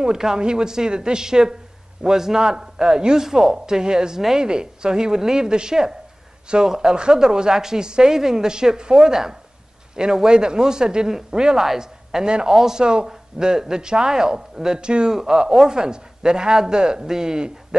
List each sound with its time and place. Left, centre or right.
0.0 s a woman's voice: centre